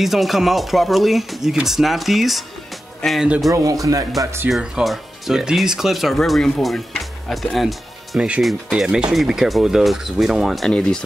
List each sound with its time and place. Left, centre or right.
0.0 s speech: centre
3.0 s speech: centre
3.5 s speech: right
4.5 s speech: centre
10.7 s speech: centre